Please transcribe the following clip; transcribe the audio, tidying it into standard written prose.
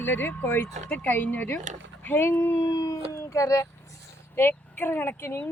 നല്ലൊരു കൊയ്ത്ത് കഴിഞ്ഞൊരു ഭയങ്കര ഏക്കർ കണക്കിന്.